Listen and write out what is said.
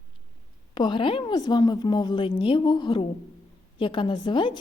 Пограємо з вами в мовленнєву гру, яка називається.